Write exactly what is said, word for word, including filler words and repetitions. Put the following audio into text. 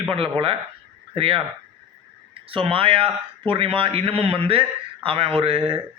பண்ணல போல், சரியா? ஸோ மாயா, பூர்ணிமா இன்னமும் வந்து அவன் ஒரு.